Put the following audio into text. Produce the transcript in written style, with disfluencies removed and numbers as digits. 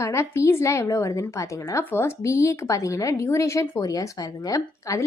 ஆனால் ஃபீஸ்லாம் எவ்வளோ வருதுன்னு பார்த்தீங்கன்னா, ஃபர்ஸ்ட் பிஏக்கு பார்த்தீங்கன்னா டியூரேஷன் 4 இயர்ஸ் வருதுங்க. அதில்.